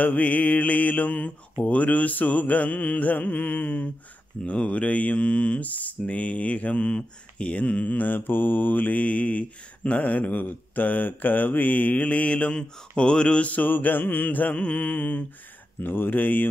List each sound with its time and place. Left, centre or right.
0.0 s mantra: left
4.7 s speech: left
7.7 s mantra: left
13.5 s mantra: left
15.8 s mantra: left